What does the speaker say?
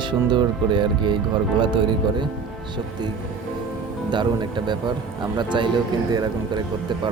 সুন্দর করে আর কি এই ঘরগুলা তৈরি করে, সত্যি দারুণ একটা ব্যাপার। আমরা চাইলেও কিন্তু এরকম করে করতে পারবো।